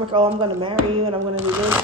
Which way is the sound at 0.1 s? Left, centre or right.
Centre.